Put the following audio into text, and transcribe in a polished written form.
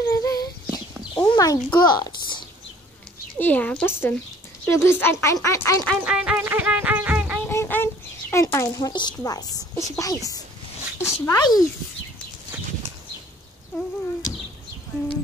Oh mein Gott. Ja, was denn? Du bist ein Einhorn. Ich weiß. Ich weiß. Ich weiß.